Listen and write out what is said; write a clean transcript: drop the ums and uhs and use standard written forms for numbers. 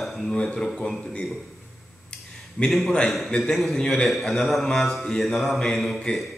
Nuestro contenido. Miren por ahí, le tengo, señores, a nada más y a nada menos que